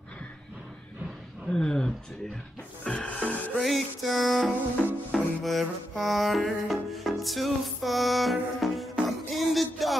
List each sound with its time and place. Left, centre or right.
1.5 s speech: centre
2.8 s music: centre
3.5 s music: centre